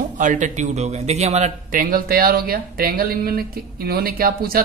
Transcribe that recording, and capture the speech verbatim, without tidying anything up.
Altitude हो गए। देखिए हमारा ट्रायंगल तैयार हो गया। ट्रायंगल इन्होंने इन्होंने क्या पूछा?